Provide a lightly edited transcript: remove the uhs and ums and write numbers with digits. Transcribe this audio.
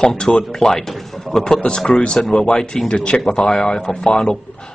Contoured plate. We put the screws in, we're waiting to check with II for final.